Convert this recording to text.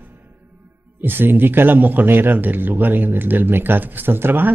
Y se indica la mojonera del lugar del mecate que están trabajando.